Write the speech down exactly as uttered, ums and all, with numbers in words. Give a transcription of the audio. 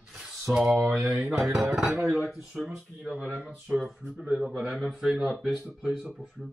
Så jeg aner heller, jeg kender heller ikke de søgemaskiner, hvordan man søger flybilletter, hvordan man finder bedste priser på fly.